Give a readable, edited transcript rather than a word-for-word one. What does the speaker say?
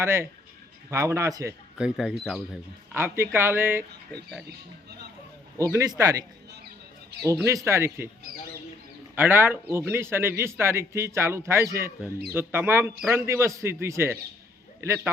મારે ભાવના છે. કઈ તારીખે ચાલુ થાય છે? આવતીકાલે કઈ તારીખ છે? 19 તારીખ, 19 તારીખથી, 18, 19 અને 20 તારીખથી ચાલુ થાય છે. 3 દિવસ. તો તમામ 3 દિવસ સુધી છે, એટલે.